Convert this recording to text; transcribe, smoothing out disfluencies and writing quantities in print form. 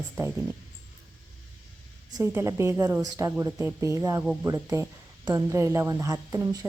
ಇದ್ದೀನಿ. ಸೊ ಇದೆಲ್ಲ ಬೇಗ ರೋಸ್ಟ್ ಆಗಿಬಿಡುತ್ತೆ, ಬೇಗ ಆಗೋಗ್ಬಿಡುತ್ತೆ, ತೊಂದರೆ ಇಲ್ಲ. ಒಂದು 10 ನಿಮಿಷ.